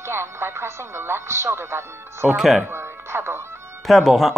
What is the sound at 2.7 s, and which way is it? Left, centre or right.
Speech, right.